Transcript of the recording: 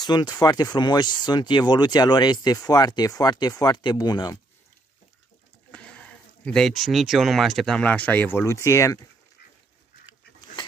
Sunt foarte frumoși, evoluția lor este foarte, foarte, foarte bună. Deci nici eu nu mă așteptam la așa evoluție.